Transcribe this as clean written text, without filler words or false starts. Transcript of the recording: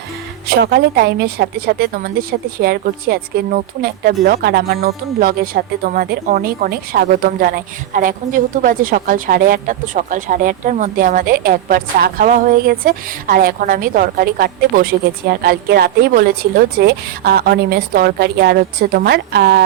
সকালে টাইমের সাথে সাথে তোমাদের সাথে শেয়ার করছি আজকে নতুন একটা ব্লগ, আর আমার নতুন ব্লগের সাথে তোমাদের অনেক অনেক স্বাগতম জানাই। আর এখন যেহেতু বাজে সকাল 8:30, তো সকাল 8:30টার মধ্যে আমাদের একবার চা খাওয়া হয়ে গেছে। আর এখন আমি তরকারি কাটতে বসে গেছি। আর কালকে রাতেই বলেছিল যে অনিমেষ তরকারি আর হচ্ছে তোমার